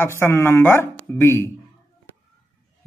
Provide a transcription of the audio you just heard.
Option number B.